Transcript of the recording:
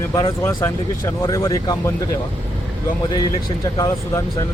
मी बऱ्याच वेळा सांगितलं की शनिवार रविवार हे काम बंद ठेवा किंवा मध्ये इलेक्शनच्या काळात सुद्धा आम्ही सांगितलं.